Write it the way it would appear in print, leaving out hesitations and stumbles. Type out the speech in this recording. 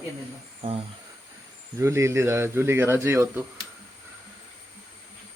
ಹಾಂ, ಜೂಲಿ ಇಲ್ಲಿದ್ದಾಳೆ. ಜೂಲಿಗೆ ರಜೆ ಇವತ್ತು.